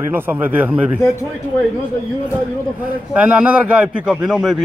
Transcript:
Somewhere there maybe. They threw it away. You know the fire. And another guy pick up, maybe.